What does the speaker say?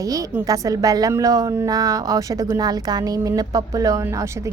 ఇంకా అసలు బెల్లంలో ఉన్న ఔషధ గుణాలు కానీ, మినపప్పులో ఉన్న ఔషధ.